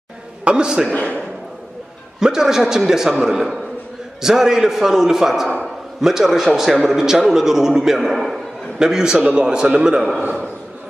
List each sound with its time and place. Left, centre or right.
0.5 s a man's voice: centre
0.8 s a man's voice: left
2.1 s a man's voice: centre